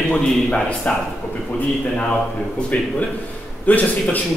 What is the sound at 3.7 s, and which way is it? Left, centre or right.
Speech, left.